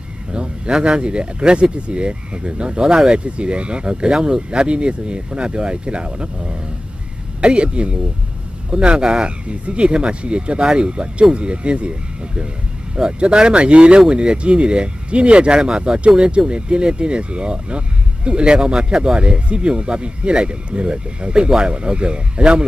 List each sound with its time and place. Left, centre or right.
0.3 s speech: right
4.5 s speech: right
9.5 s speech: right
13.2 s speech: right